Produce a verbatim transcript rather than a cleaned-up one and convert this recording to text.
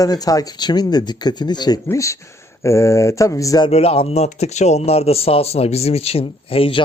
Tane takipçimin de dikkatini çekmiş. Ee, tabii bizler böyle anlattıkça onlar da sağ olsunlar bizim için heyecan.